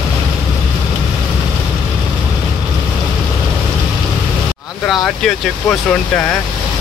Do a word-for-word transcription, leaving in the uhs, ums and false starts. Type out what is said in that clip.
Andhra R T O check post வந்துட்டேன்.